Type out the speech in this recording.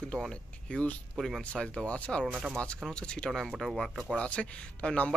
কিন্তু অনেক হিউজ পরিমাণ সাইজ দেওয়া আছে। আর ওনাটা মাঝখানে হচ্ছে ছিটানো এমব্রয়ডারি ওয়ার্কটা করা আছে। তাই নাম্বার।